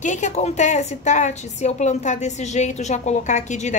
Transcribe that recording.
Que que acontece, Tati, se eu plantar desse jeito, já colocar aqui direto?